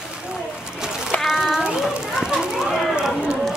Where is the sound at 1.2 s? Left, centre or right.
Centre.